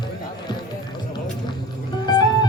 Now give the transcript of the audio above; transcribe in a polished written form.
(no speech)